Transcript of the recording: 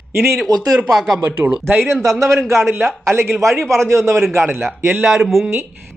ഇനി ഒത്തീർപ്പാക്കാൻ പറ്റുള്ളൂ. ധൈര്യം തന്നവരും കാണില്ല, അല്ലെങ്കിൽ വഴി പറഞ്ഞു തന്നവരും കാണില്ല. എല്ലാവരും മുങ്ങി.